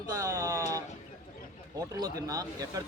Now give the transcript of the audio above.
హోటల్లో తిన్నా ఎక్కడ.